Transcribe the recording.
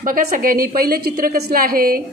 बघा सगळ्यांनी, पहिलं चित्र कसलं आहे?